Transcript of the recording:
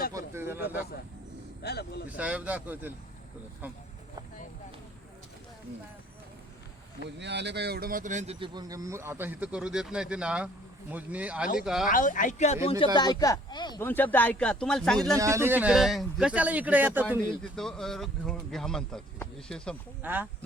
प्रत्येक जणाला दाखव. कायला बोलत? ते साहेब दाखवतील तुला, थांब. मोजणी आले का एवढं मात्र ह्यांचं टिपून घे. आता इथं करू देत नाही ते ना. मोजणी आली का? अहो, ऐका. दोन हे मी काय शब्द ऐका, दोन शब्द ऐका. तुम्हाला सांगितलं ना तिथून मोजणी आली का तिकडं नाही, कशाला इकडे येता जिथं पाणी तुम्ही? येईल तिथं घेऊन घ्या म्हणतात. विषय संपला. हा.